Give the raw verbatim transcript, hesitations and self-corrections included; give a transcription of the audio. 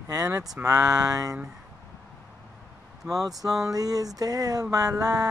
And it's mine. The most loneliest day of my life.